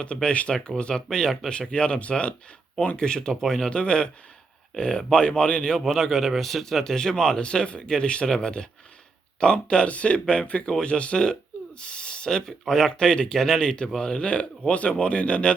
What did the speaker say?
5 dakika uzatma, yaklaşık yarım saat 10 kişi top oynadı ve Bay Mourinho buna göre bir strateji maalesef geliştiremedi. Tam tersi Benfica hocası hep ayaktaydı genel itibariyle. Jose Mourinho ne